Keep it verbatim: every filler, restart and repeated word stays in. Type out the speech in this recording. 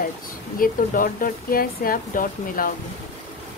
ये तो dot dot किया है, इसे आप डॉट मिलाओगे।